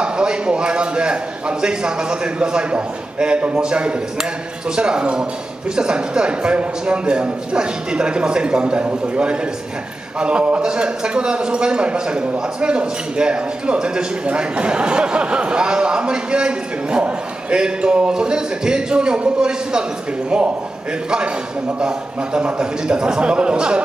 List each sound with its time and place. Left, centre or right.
0.0 s a sound: right
1.6 s speech: right
21.7 s speech: right